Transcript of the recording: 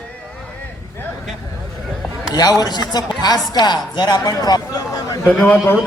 या वर्षीचं खास का जर आपण धन्यवाद भाऊ.